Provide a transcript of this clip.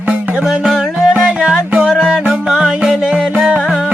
எமனாயா தோரணம்மா எலேலா.